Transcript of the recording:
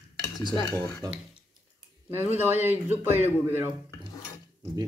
Si sopporta. Mi è venuta voglia di zuppa di legumi però. Bene.